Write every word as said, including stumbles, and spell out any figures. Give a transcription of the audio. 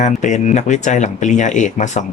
านเป็นนักวิจัยหลังปริญญาเอกมา สอง